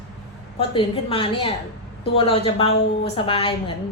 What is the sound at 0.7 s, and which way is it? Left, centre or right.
A woman's voice, centre.